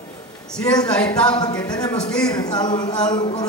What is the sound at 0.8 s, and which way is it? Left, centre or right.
Speech, centre.